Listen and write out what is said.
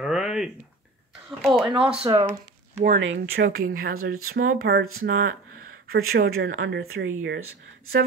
All right. Oh, and also, warning, choking hazard. Small parts not for children under 3 years.